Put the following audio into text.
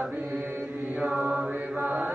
Sabbītiyo.